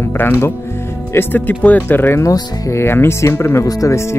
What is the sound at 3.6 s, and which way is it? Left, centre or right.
Speech, left.